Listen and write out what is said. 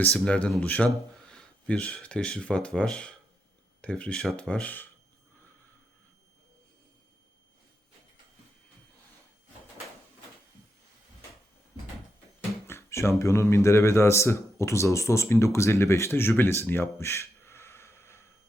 Resimlerden oluşan bir teşrifat var. Tefrişat var. Şampiyonun mindere vedası 30 Ağustos 1955'te jübilesini yapmış.